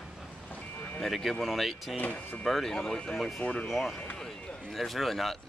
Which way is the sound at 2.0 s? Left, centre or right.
Left.